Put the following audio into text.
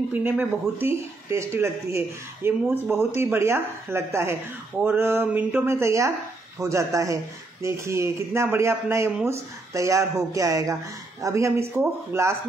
पीने में बहुत ही टेस्टी लगती है। ये मूस बहुत ही बढ़िया लगता है और मिनटों में तैयार हो जाता है। देखिए कितना बढ़िया अपना ये मूस तैयार हो के आएगा। अभी हम इसको ग्लास।